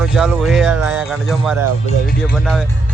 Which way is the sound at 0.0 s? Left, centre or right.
Centre.